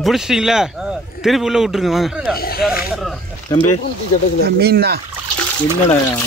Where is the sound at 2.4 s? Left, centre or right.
Left.